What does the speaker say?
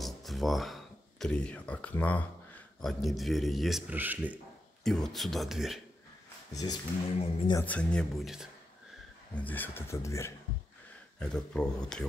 Два, три окна. Одни двери есть, пришли. И вот сюда дверь. Здесь, по-моему, меняться не будет. Вот здесь вот эта дверь. Этот провод, вот я.